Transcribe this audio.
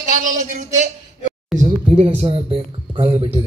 కార్లలో తిరిగితే పివి నరసింహ గారి కాలంలో పెట్టేది.